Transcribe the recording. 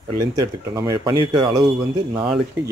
Length எடுத்துக்கிட்டோம். நம்ம பண்ணியிருக்கிற அளவு வந்து 4க்கு